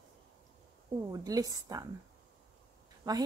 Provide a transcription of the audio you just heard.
Ordlistan. Vad